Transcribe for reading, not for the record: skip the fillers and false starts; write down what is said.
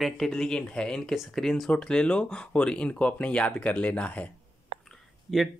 Ligand है, इनके screenshot ले लो और इनको अपने याद कर लेना है। ये।